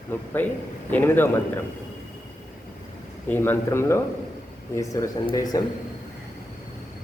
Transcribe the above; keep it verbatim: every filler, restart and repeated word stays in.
ముప్పై ఎనిమిదవ మంత్రం. ఈ మంత్రంలో ఈశ్వర సందేశం.